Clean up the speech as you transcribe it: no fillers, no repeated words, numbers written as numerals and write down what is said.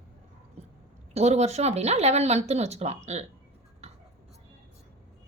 ஒரு வருஷம் அப்படின்னா 11 மந்த்துன்னு வச்சுக்கலாம்.